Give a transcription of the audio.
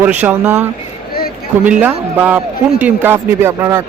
বরিশাল না কুমিল্লা বা কোন টিম কাপ নিবে আপনারা।